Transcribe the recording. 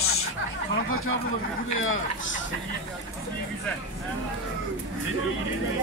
Kanka çarpılır bu ne ya? Güzel.